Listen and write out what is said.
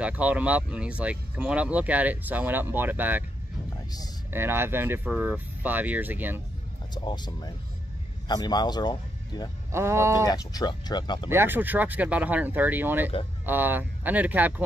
I called him up and he's like, come on up and look at it. So I went up and bought it back. Nice. And I've owned it for 5 years again. That's awesome, man. How many miles are on? Do you know? The actual truck, not the motor. The actual truck's got about 130 on it. Okay. I know the cab